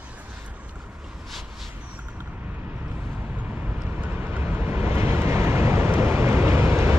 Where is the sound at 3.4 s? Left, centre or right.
Right.